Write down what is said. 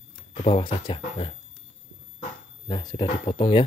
ke bawah saja. Nah, sudah dipotong ya.